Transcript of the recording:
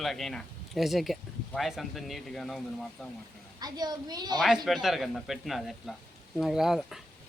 అలాగైనా వేసాకే. వాయిస్ అంతా నీట్గానో మీరు మొత్తం మాట్లాడాలి. అది ఒక వీడియో. ఆ వాయిస్ పెడతారు కదా, పెట్టిన అది ఎట్లా? నాకు రాదు.